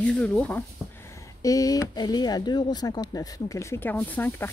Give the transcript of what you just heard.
Du velours, hein. Et elle est à 2,59 €. Donc elle fait 45 par